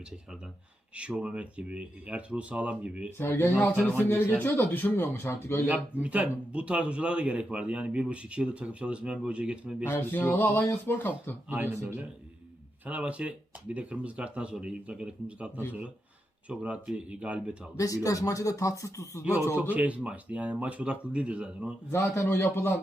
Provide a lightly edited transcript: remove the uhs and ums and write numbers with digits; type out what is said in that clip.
Tekrardan. Şov Mehmet gibi, Ertuğrul Sağlam gibi. Ünal Sergen Yalçın isimleri Karaman gibi. geçiyor da düşünmüyormuş artık öyle. Ya bu tarz hocalara da gerek vardı. Yani 1,5-2 yıldır takım çalışmayan bir hoca getirmenin bir esprisi Ersun Yanal'ı yoktu. Alanyaspor kaptı. Aynen öyle. Fenerbahçe bir de kırmızı karttan sonra, 20 dakikada kırmızı karttan sonra çok rahat bir galibiyet aldı. Beşiktaş maçı da tatsız tutsuz maç oldu. Yok, çok keyifli maçtı. Yani maç odaklı değildir zaten o. Zaten o yapılan